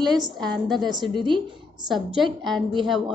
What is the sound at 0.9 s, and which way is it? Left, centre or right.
Speech, centre.